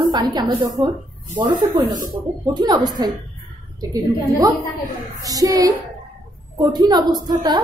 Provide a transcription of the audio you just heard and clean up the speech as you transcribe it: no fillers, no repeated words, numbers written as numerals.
পানিকে আমরা যখন বরফে পরিণত করব, কঠিন অবস্থায় এটাকে রূপ দিব, সেই কঠিন অবস্থাটা।